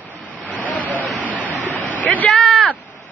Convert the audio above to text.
Good job!